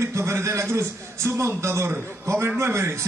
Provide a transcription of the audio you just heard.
Christopher de la Cruz, su montador, con el 9.